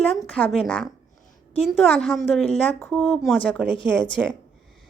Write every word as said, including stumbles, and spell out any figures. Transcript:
খাবে না, কিন্তু আলহামদুলিল্লাহ খুব মজা করে খেয়েছে।